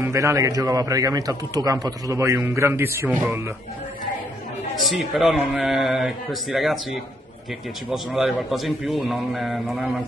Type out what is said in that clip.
Un Venale che giocava praticamente a tutto campo ha trovato poi un grandissimo gol. Sì, però questi ragazzi che ci possono dare qualcosa in più non hanno